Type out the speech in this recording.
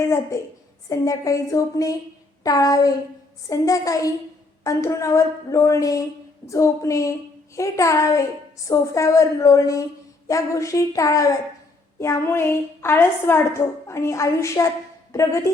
जाते. संध्याकाळी झोपणे टाळावे. संध्याकाळी अंथरुणावर लोळणे, झोपणे हे टाळावे. सोफ्यावर लोळणे या गोष्टी टाळाव्यात. यामुळे आळस वाढतो आणि आयुष्यात प्रगती.